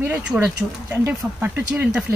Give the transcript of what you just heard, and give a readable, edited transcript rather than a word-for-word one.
మీరే చూడొచ్చు. అంటే పట్టు చీర ఇంత.